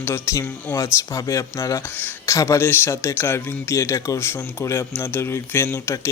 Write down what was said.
Theme ওয়াচভাবে আপনারা খাবারের সাথে কার্ভিং দিয়ে ডেকোরেশন করে আপনাদের ওই ভেন্যুটাকে।